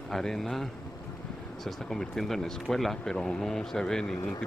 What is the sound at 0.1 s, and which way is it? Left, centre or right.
Speech, centre.